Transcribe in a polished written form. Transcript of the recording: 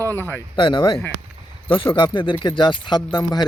খাওয়ানো হয়। তাই না ভাই? হ্যাঁ। দর্শক, আপনাদেরকে যা সাদ্দাম ভাইয়ের।